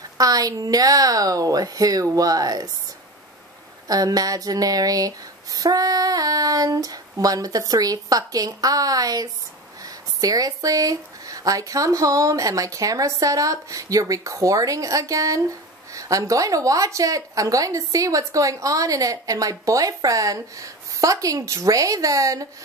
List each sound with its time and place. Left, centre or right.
0.2 s a woman's voice: right
3.8 s a woman's voice: right